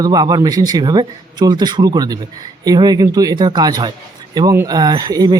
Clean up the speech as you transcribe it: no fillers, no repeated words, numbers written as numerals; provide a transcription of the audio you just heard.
দেবো, আবার মেশিন সেইভাবে চলতে শুরু করে দেবে। এইভাবে কিন্তু এটার কাজ হয়। এবং এই।